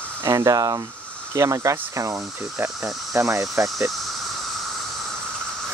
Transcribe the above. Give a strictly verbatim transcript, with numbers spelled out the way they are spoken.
And um, yeah, my grass is kinda long too. That, that, that might affect it.